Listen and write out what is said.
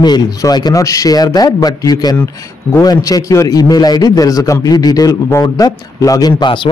So I cannot share that, but you can go and check your email ID. There is a complete detail about the login password.